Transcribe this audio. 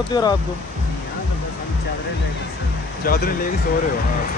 होती हो रात को? यहाँ तो बस हम चादरें लेकर चादरें लेके सो रहे हो? हाँ।